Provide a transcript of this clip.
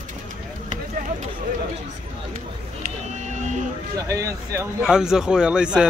حمزة خويا الله يسهل.